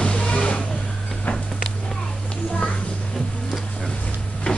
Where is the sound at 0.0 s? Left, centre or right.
Left.